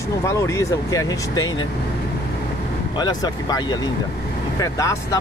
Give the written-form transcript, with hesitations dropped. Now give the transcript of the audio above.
Não valoriza o que a gente tem, né? Olha só que baía linda. Um pedaço da